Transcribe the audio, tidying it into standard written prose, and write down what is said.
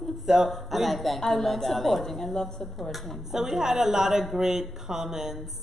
So And I thank you, my I love darling. supporting. I love supporting. So we had a lot of great comments.